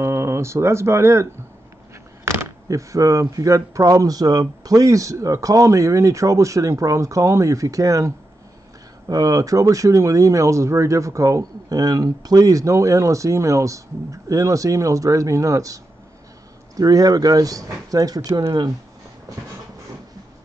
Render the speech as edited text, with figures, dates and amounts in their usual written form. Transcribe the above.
So that's about it. If you got problems, please call me. If any troubleshooting problems, call me if you can. Troubleshooting with emails is very difficult, and please, no endless emails. Endless emails drives me nuts. There you have it, guys. Thanks for tuning in.